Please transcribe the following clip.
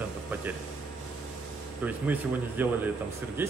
потерь. То есть мы сегодня сделали там сыр 10.